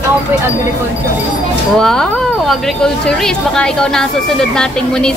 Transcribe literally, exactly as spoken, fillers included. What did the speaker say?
Ako po'y agriculturist. Wow, agriculturist. Baka ikaw na ang susunod nating munis.